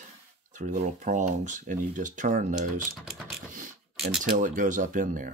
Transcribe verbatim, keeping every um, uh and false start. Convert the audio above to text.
Three little prongs, and you just turn those until it goes up in there.